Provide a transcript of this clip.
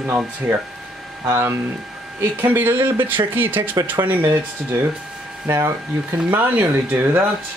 Knobs here. It can be a little bit tricky. It takes about 20 minutes to do. Now you can manually do that.